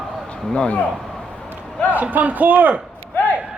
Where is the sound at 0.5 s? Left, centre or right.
Left.